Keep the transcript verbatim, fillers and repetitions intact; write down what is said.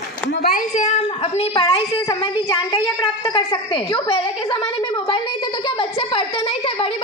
Mobile से हम अपनी पढ़ाई से संबंधित जानकारियाँ प्राप्त कर सकते हैं। क्यों, पहले के जमाने में मोबाइल नहीं थे तो क्या बच्चे पढ़ते नहीं थे? बड़ी।